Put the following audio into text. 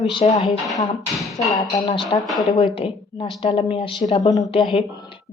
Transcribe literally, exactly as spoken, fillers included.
विषय आहे हा. चला, आता नाश्ताकडे वळते. नाश्त्याला मी आज शिरा बनवते आहे.